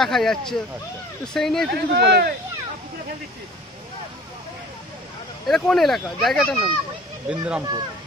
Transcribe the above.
দেখা যাচ্ছে, তো সেই নিয়ে একটু যদি বলেন। এটা কোন এলাকা, জায়গাটার নাম? বিন্দরামপুর।